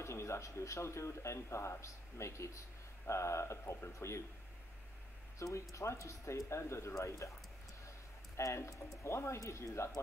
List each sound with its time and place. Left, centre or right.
0.0 s speech: left
5.4 s speech: left
8.4 s speech: left